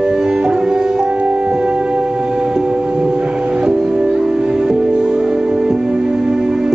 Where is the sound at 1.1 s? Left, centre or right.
Right.